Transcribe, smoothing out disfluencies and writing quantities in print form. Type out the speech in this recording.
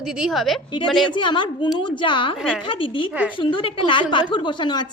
দিদি হবে। এটা দিয়েছে আমার বুনু যা রেখা দিদি, খুব সুন্দর একটা লাল পাথর বসানো আছে।